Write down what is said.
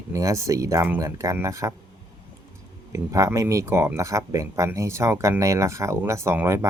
เนื้อสีดำเหมือนกันนะครับ เป็นพระไม่มีกรอบนะครับ แบ่งปันให้เช่ากันในราคาองค์ละ 200 บาท